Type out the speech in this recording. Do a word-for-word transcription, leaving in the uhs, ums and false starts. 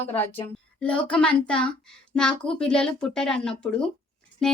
రాజ్యం. లోకమంతా నాకు పిల్లలు పుట్టరన్నప్పుడు.